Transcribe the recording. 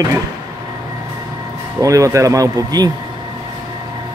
Vamos levantar ela mais um pouquinho.